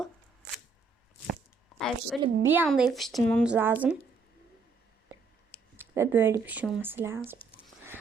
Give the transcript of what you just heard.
Evet, böyle bir anda yapıştırmamız lazım. Ve böyle bir şey olması lazım.